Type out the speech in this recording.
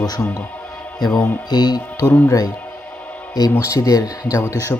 সংঘ এবং এই তরুণরাই এই মসজিদের যাবতীয় সব।